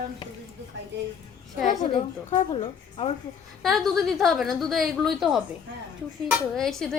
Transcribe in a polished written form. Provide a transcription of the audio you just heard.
শুধু শুধু খাইলেই। হ্যাঁ, সেটাই তো। খাওয়া ভালো। আবার না না, দুধে দিতে হবে না, দুধে এগুলোই তো হবে। চুষি তো এই শুধু।